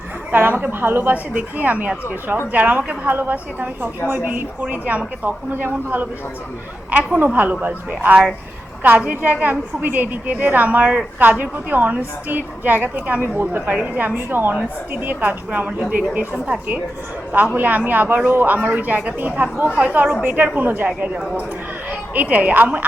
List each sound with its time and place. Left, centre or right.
0.3 s a woman's voice: right
7.6 s a woman's voice: right
22.1 s a woman's voice: right